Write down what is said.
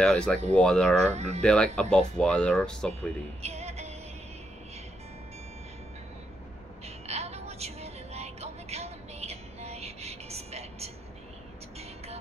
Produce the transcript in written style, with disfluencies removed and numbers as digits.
It's like water. They're like above water. So pretty.